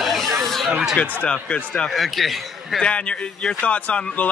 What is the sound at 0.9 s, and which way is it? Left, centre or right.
Speech, left.